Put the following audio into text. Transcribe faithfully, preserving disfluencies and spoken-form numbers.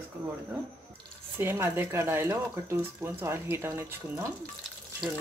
వేసుకోకూడదు. సేమ్ అదే కడాయిలో ఒక two spoons oil heat అవనిచ్చుకుందాం. చూడండి.